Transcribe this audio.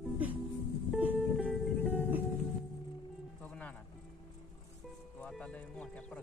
बघ नाना, तू आता लय मोठ्या.